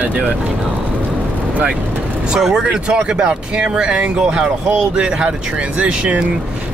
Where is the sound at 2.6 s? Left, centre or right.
Right.